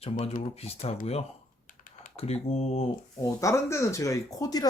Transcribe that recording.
전반적으로 비슷하고요. 그리고 다른 데는 제가 이 코디라.